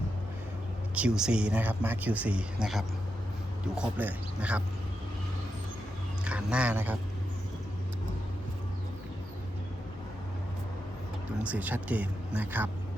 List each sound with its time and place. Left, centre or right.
0.9 s speech: centre
6.2 s speech: centre
11.3 s speech: centre